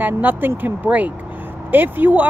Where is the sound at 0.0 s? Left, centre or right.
Right.